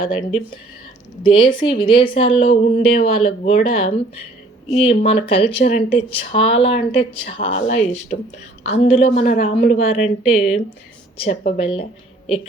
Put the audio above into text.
కాదండి, దేశీ విదేశాల్లో ఉండే వాళ్ళకు కూడా ఈ మన కల్చర్ అంటే చాలా అంటే చాలా ఇష్టం. అందులో మన రాముల వారంటే చెప్పబడలే.